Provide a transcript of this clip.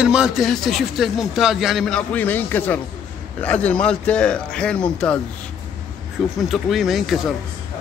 مالته هسه شفته ممتاز، يعني من اطويه ما ينكسر، العزل مالته حيل ممتاز. شوف من تطويه ما ينكسر.